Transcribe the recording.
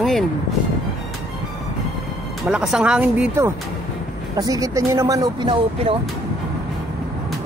Hangin. Malakas ang hangin dito. Kasi kita nyo naman, open na open, oh.